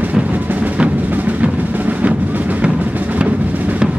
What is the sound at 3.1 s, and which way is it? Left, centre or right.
Music, right.